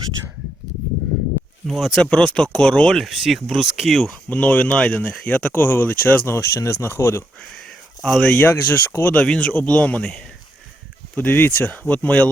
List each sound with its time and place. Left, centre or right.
1.6 s speech: centre
2.0 s speech: centre
4.3 s speech: centre; by 7.3 s left
8.0 s speech: centre
8.4 s speech: left
9.2 s speech: centre
11.1 s speech: left